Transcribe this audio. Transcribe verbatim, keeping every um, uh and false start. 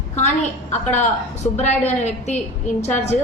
కానీ అక్కడ సుబ్బరాయుడు అనే వ్యక్తి ఇన్ఛార్జ్.